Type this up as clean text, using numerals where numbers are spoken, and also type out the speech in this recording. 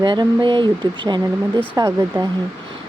नव्यारंभ या यूट्यूब चॅनलमध्ये स्वागत आहे.